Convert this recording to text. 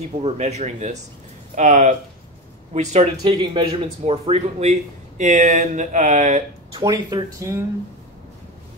People were measuring this. We started taking measurements more frequently. In 2013,